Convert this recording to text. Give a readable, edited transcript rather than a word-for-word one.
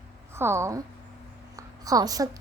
ของ